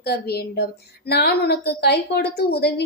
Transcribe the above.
வேண்டும். நான் உனக்கு கை கொடுத்து உதவி.